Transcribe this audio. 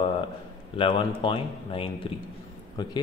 11.93. Okay.